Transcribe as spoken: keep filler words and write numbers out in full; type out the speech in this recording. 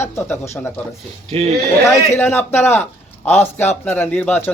স্বায়ত্ততা ঘোষণা করেছে। কোথায় ছিলেন আপনারা? আজকে আপনারা নির্বাচন।